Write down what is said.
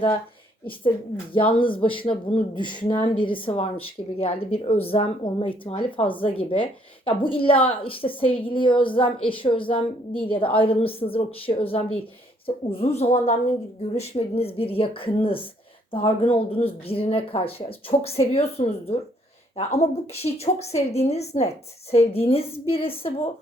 Da işte yalnız başına bunu düşünen birisi varmış gibi geldi. Bir özlem olma ihtimali fazla gibi. Ya bu illa işte sevgiliye özlem, eşe özlem değil ya da ayrılmışsınızdır o kişiye özlem değil. İşte uzun zamandan beri görüşmediğiniz bir yakınınız, dargın olduğunuz birine karşı çok seviyorsunuzdur. Ya ama bu kişiyi çok sevdiğiniz net. Sevdiğiniz birisi bu.